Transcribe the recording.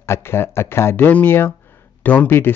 Academia. Don't be.